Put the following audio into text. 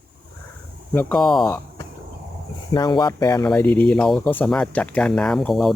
แล้วก็ นั่งวาดแปลนอะไรดีๆ เราก็สามารถจัดการน้ำของเรา